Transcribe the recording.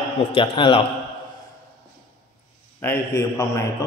Một trệt hai lầu. Đây thì phòng này có.